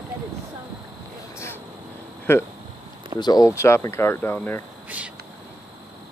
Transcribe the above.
That it sunk. There's an old shopping cart down there.